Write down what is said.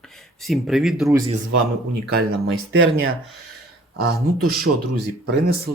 Всім привіт, друзі! З вами Унікальна майстерня. Ну то що, друзі, принесли.